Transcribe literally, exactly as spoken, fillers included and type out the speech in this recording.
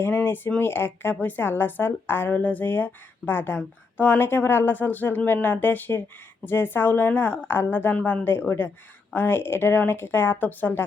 এখানে নিছি মুই এক কাপ হয়েছে আল্লাহ চাল আর হলো যাইয়া বাদাম। তো অনেকে আবার আল্লাহ চাল চলবেন না, দেশের যে চাউল হয় না আল্লাহ দান বান্ধে ওইটা, এটারে অনেকে কয় আতপ চাল।